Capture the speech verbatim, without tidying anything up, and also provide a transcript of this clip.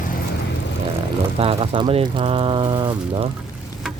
อ่าหลวงตากับสามเณรพามเนาะ